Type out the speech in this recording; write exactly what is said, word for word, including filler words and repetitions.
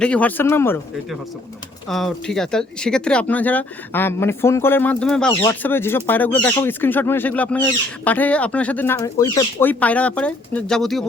এটা কি হোয়াটসঅ্যাপ নাম্বারও? এইটা হোয়াটসঅ্যাপ নাম্বার। ঠিক আছে, তাহলে সেক্ষেত্রে আপনারা যারা আহ, মানে ফোন কলের মাধ্যমে বা হোয়াটসঅ্যাপে যেসব পায়রাগুলো দেখাবো, স্ক্রিনশট মেরে সেগুলো আপনাকে পাঠিয়ে আপনার সাথে না ওই ওই পায়রা ব্যাপারে যাবতীয়।